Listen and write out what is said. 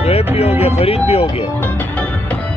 शोएब भी हो गया, फरीद भी हो गया।